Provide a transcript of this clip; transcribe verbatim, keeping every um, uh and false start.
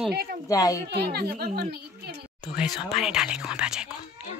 तो गाइस वहाँ पानी डालेंगे वहाँ बाजे को।